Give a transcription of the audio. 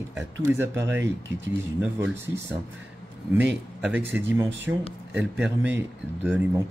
à tous les appareils qui utilisent du 9 volts 6, mais avec ses dimensions, elle permet d'alimenter